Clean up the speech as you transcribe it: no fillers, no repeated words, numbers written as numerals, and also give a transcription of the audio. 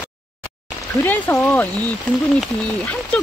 그래서 이 둥근 잎이 한쪽